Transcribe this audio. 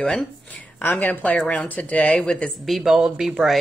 Doing. I'm going to play around today with this Be Bold, Be Brave.